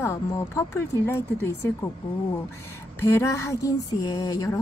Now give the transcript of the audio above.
뭐 퍼플 딜라이트도 있을 거고 베라 하긴스의 여러